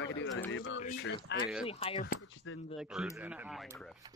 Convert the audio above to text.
I can do it on video, it's true. It's actually higher pitched than the Kizuna Ai. Minecraft.